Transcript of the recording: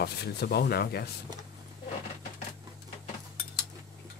I have to finish the bowl now, I guess.